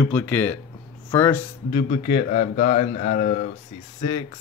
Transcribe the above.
Duplicate. First duplicate I've gotten out of C6.